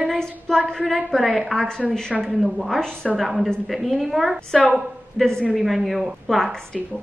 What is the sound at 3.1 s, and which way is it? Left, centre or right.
A woman's voice, centre.